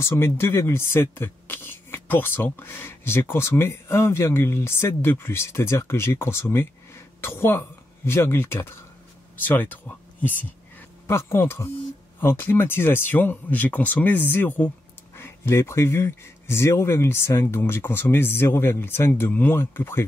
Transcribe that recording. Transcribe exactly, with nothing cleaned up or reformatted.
Consommé deux virgule sept pour cent, j'ai consommé un virgule sept de plus, c'est-à-dire que j'ai consommé trois virgule quatre sur les trois, ici. Par contre, en climatisation, j'ai consommé zéro. Il avait prévu zéro virgule cinq, donc j'ai consommé zéro virgule cinq de moins que prévu.